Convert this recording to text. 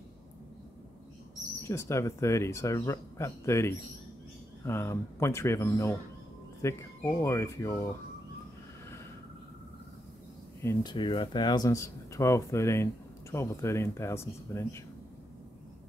Just over 30, so about 30, 0.3 of a mil thick, or if you're into thousands, 12 or 13 thousandths of an inch.